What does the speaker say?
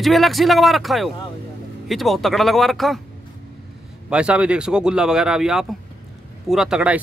Hitch भी अलग से लगवा रखा है, हिच बहुत तगड़ा लगवा रखा भाई साहब। ये देख सको गुल्ला वगैरह अभी आप पूरा तगड़ा।